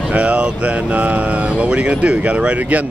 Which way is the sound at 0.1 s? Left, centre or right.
Right.